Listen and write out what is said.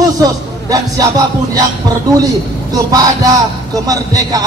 Khusus dan siapapun yang peduli kepada kemerdekaan.